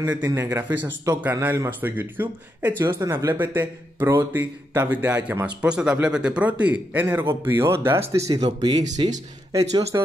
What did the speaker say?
Την εγγραφή σας στο κανάλι μας στο YouTube, έτσι ώστε να βλέπετε πρώτοι τα βιντεάκια μας. Πώς θα τα βλέπετε πρώτοι; Ενεργοποιώντας τις ειδοποιήσεις, έτσι ώστε